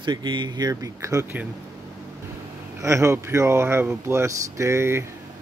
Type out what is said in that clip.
Figgy here be cooking. I hope you all have a blessed day.